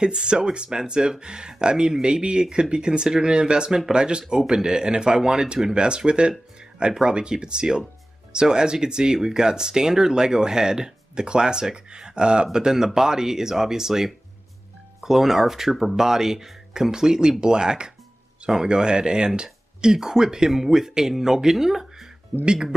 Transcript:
It's so expensive. I mean, maybe it could be considered an investment, but I just opened it, and if I wanted to invest with it, I'd probably keep it sealed. So as you can see, we've got standard Lego head, the classic, but then the body is obviously Clone ARF Trooper body, completely black. So why don't we go ahead and equip him with a noggin. Big